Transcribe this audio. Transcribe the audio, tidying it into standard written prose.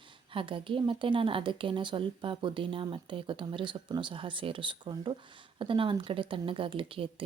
ಹಾಗಾಗಿ ಮತ್ತು ನಾನು ಅದಕ್ಕೇ ಸ್ವಲ್ಪ ಪುದೀನ ಮತ್ತು ಕೊತ್ತಂಬರಿ ಸೊಪ್ಪನ್ನು ಸಹ ಸೇರಿಸ್ಕೊಂಡು ಅದನ್ನು ಒಂದು ಕಡೆ ತಣ್ಣಗಾಗಲಿಕ್ಕೆ ಎತ್ತಿ.